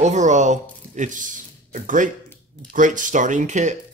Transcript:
Overall, it's a great, great starting kit.